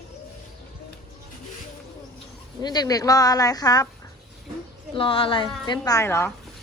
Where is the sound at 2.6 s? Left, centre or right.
Centre.